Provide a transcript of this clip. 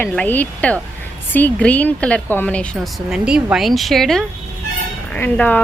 And light sea green colour combination వస్తుందండి. Wine shade and.